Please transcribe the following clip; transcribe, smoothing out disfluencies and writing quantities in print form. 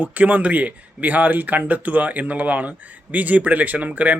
മുഖ്യമന്ത്രിയെ ബീഹാറിൽ കണ്ടെത്തുക എന്നുള്ളതാണ് BJPയുടെ ലക്ഷ്യം. നമുക്കറിയാം,